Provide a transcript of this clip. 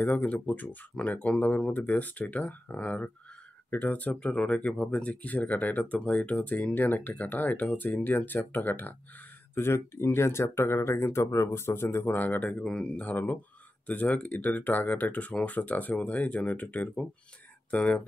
চাহিদাও কিন্তু প্রচুর, মানে কম দামের মধ্যে বেস্ট এটা। আর এটা হচ্ছে আপনার অনেকে ভাববেন যে কিসের কাটা, এটা তো ভাই এটা হচ্ছে ইন্ডিয়ান একটা কাটা, এটা হচ্ছে ইন্ডিয়ান চ্যাপ্টা কাটা। তো যাই হোক, ইন্ডিয়ান চ্যাপ্টা কাটাটা কিন্তু আপনারা বুঝতে পারছেন, দেখুন আগাটা কীরকম ধারালো। তো যাই হোক, এটার একটু আগাটা একটু সমস্যা আছে বোধ হয়, এই জন্য এটা একটু এরকম। তো আমি।